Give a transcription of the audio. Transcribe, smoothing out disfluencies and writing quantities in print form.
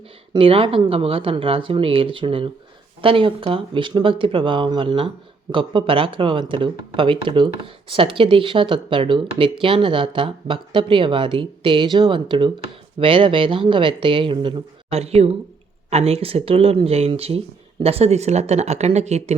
నిరాటంకముగా తన రాజ్యమును ఏలుచుండెను. తన యొక్క విష్ణుభక్తి ప్రభావం వలన గొప్ప పరాక్రమవంతుడు, పవిత్రుడు, సత్యదీక్షా తత్పరుడు, నిత్యాన్నదాత, భక్తప్రియవాది, తేజోవంతుడు, వేద వేదాంగవేత్తయ్య ఉండును. మరియు అనేక శత్రువులను జయించి దశ దిశలా తన అఖండ కీర్తిని.